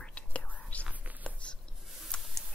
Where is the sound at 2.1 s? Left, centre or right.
Centre.